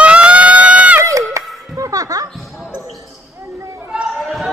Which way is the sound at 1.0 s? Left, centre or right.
Right.